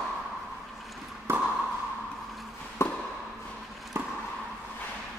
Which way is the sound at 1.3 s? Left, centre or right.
Right.